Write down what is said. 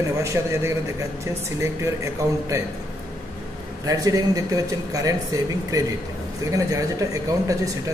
নেওয়ার সাথে সাথে এখানে দেখাচ্ছে select your account type. Right সাইডে এখানে দেখতে পাচ্ছেন current saving credit. তো এখানে যার যেটা অ্যাকাউন্ট আছে সেটা।